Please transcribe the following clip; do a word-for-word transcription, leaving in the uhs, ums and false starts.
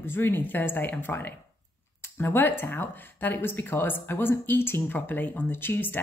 It was ruining Thursday and Friday. And I worked out that it was because I wasn't eating properly on the Tuesday.